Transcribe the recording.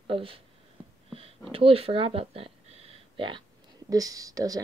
Of I totally forgot about that. Yeah, this doesn't.